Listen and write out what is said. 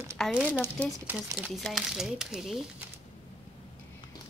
I really love this because the design is really pretty.